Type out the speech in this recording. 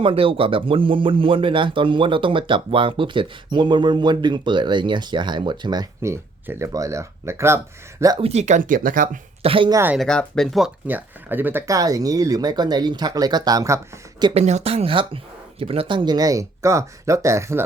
มันเร็วกว่าแบบม้วนม้วนม้วนม้วนด้วยนะ ตอนม้วนเราต้องมาจับวางปุ๊บเสร็จม้วนม้วนม้วนม้วนดึงเปิดอะไรอย่างเงี้ยเสียหายหมดใช่ไหมนี่เสร็จเรียบร้อยแล้วนะครับ และวิธีการเก็บนะครับ จะให้ง่ายนะครับ เป็นพวกเนี่ยอาจจะเป็นตะกร้าอย่างนี้ หรือไม่ก็ในลิ้นชักอะไรก็ตามครับ เก็บเป็นแนวตั้งครับ เก็บเป็นแนวตั้งยังไง ก็แล้วแต่ถนัด